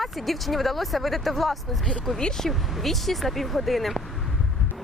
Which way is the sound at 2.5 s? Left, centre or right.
Centre.